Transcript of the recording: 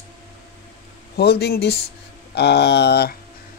Holding this